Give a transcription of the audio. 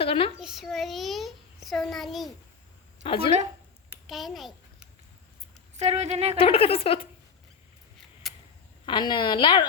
का ना? ईश्वरी, सोनाली. अजून? काय नाही. सर्वजण. थोडं होत. आणि लाड.